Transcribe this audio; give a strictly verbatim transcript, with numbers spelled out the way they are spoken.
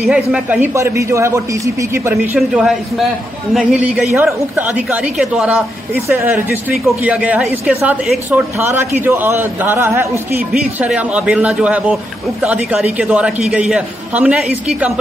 है। इसमें कहीं पर भी जो है वो T C P की परमिशन जो है इसमें नहीं ली गई है और उक्त अधिकारी के द्वारा इस रजिस्ट्री को किया गया है। इसके साथ एक सौ अठारह की जो धारा है उसकी भी शरेआम अवहेलना जो है वो उक्त अधिकारी के द्वारा की गई है। हमने इसकी कंपनी।